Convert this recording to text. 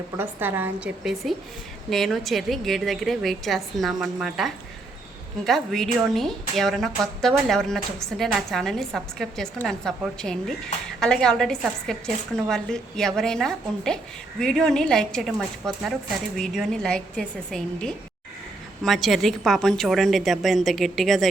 ఎప్పుడొస్తారా అని చెప్పేసి నేను చెర్రీ గేట్ దగ్గరే వెయిట్ చేస్తున్నాం అనమాట. ఇంకా వీడియోని ఎవరైనా కొత్త వాళ్ళు ఎవరైనా చూస్తుంటే నా ఛానల్ని సబ్స్క్రైబ్ చేసుకుని నన్ను సపోర్ట్ చేయండి. అలాగే ఆల్రెడీ సబ్స్క్రైబ్ చేసుకున్న వాళ్ళు ఎవరైనా ఉంటే వీడియోని లైక్ చేయడం మర్చిపోతున్నారు, ఒకసారి వీడియోని లైక్ చేసేసేయండి. మా చెర్రీకి పాపం చూడండి దెబ్బ ఎంత గట్టిగా.